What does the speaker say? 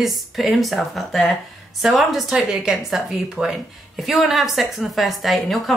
put himself out there. So I'm just totally against that viewpoint. If you want to have sex on the first date and you're